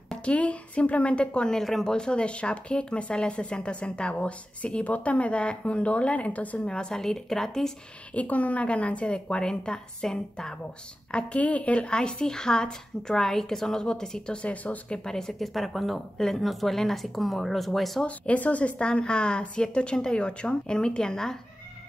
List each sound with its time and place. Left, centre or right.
0.2 s speech: left
1.6 s speech: centre
2.0 s speech: left
6.7 s speech: centre
8.1 s speech: left; by 10.5 s centre
11.1 s speech: left
14.4 s speech: left
15.0 s speech: centre
16.2 s speech: centre
18.0 s speech: left
18.8 s speech: left